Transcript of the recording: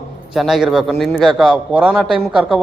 ಚೆನ್ನಾಗಿರ್ಬೇಕು. ನಿನ್ಗೆ corona time ಕರ್ಕೊ.